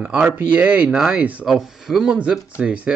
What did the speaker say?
RPA, nice, auf 75, sehr